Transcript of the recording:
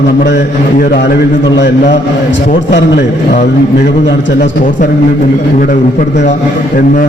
നമ്മുടെ ഈ ഒരു ആലുവയിൽ നിന്നുള്ള എല്ലാ സ്പോർട്സ് താരങ്ങളെയും, അതിൽ മികവ് കാണിച്ച എല്ലാ സ്പോർട്സ് താരങ്ങളെയും ഇവിടെ ഉൾപ്പെടുത്തുക എന്ന്.